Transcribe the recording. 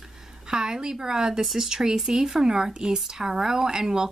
Hi Libra, this is Tracy from Northeast Tarot, and welcome.